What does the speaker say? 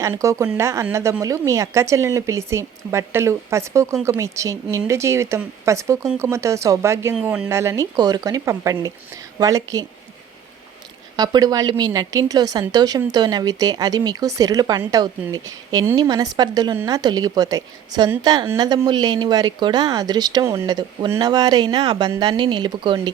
అనుకోకుండా అన్నదమ్ములు మీ అక్క చెల్లెళ్ళు పిలిచి బట్టలు, పసుపు కుంకుమ ఇచ్చి నిండు జీవితం పసుపు కుంకుమతో సౌభాగ్యంగా ఉండాలని కోరుకొని పంపండి వాళ్ళకి. అప్పుడు వాళ్ళు మీ నట్టింట్లో సంతోషంతో నవ్వితే అది మీకు సిరుల పంట అవుతుంది. ఎన్ని మనస్పర్ధలున్నా తొలగిపోతాయి. సొంత అన్నదమ్ములు లేని వారికి కూడా అదృష్టం ఉండదు. ఉన్నవారైనా ఆ బంధాన్ని నిలుపుకోండి.